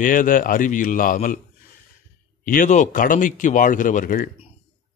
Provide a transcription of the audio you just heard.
வேத அறிவு இல்லாமல் ஏதோ கடமைக்கு வாழ்கிறவர்கள்.